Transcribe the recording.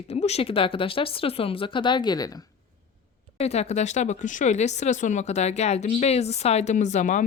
Bu şekilde arkadaşlar sıra sonumuza kadar gelelim. Evet arkadaşlar, bakın şöyle sıra sonuma kadar geldim. Beyazı saydığımız zaman